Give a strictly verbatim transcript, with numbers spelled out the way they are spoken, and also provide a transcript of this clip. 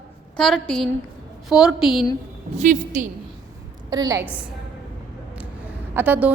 thirteen fourteen fifteen relax. आता दोन.